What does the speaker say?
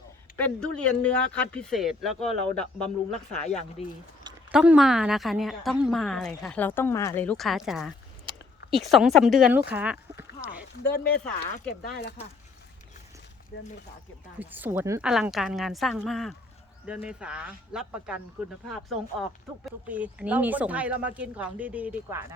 เป็นทุเรียนเนื้อคัดพิเศษ แล้วก็เราบำรุงรักษาอย่างดี ต้องมานะคะเนี่ยต้องมาเลยค่ะ เราต้องมาเลยลูกค้าจ๋าอีก2-3 เดือนลูกค้า ค่ะ เดือนเมษาเก็บได้แล้วค่ะ เดือนเมษาเก็บได้แล้ว สวนอลังการงานสร้างมาก เดือนเมษารับประกันคุณภาพส่งออกทุกปี อันนี้มีส่ง เราคนไทยเรามากินของดีๆ ดีกว่านะ